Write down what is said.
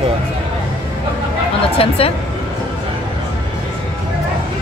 On the 10 cent?